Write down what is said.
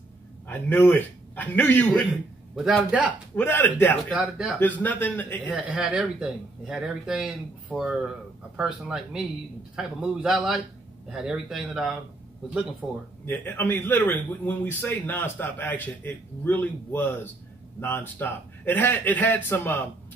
I knew it. I knew you wouldn't. Without a doubt. Without a doubt. Without a doubt. There's nothing. It had everything. It had everything for a person like me, the type of movies I like. It had everything that I was looking for. Yeah, I mean, literally, when we say nonstop action, it really was nonstop. It had some.